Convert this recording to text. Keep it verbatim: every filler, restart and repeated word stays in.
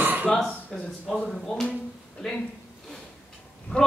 Plus, because it's positive only link.